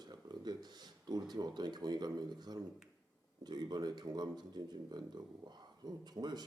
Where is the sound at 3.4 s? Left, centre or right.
Right.